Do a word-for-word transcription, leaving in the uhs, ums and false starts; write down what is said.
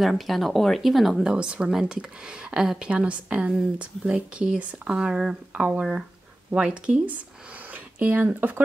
Piano or even on those romantic uh, pianos, and black keys are our white keys. And of course,